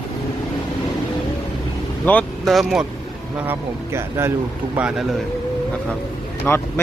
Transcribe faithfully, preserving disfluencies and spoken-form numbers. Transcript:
รถเดิมหมดนะครับผมแกะได้ดูทุกบานได้เลยนะครับน็อตไม่